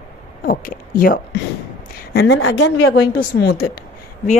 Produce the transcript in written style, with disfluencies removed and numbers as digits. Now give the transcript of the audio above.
Okay, here. And then again we are going to smooth it. We